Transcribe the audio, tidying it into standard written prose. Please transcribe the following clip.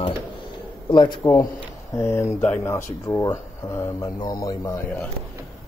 Electrical and diagnostic drawer. Normally my